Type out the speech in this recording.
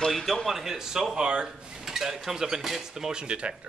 Well, you don't want to hit it so hard that it comes up and hits the motion detector.